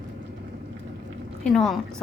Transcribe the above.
พี่น้อง